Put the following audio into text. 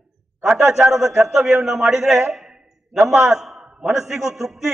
ಕಾಟಾಚಾರದ ಕರ್ತವ್ಯವನ್ನು ಮಾಡಿದರೆ ನಮ್ಮ ಮನಸ್ಸಿಗೂ ತೃಪ್ತಿ.